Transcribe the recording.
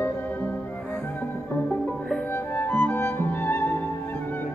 (no speech)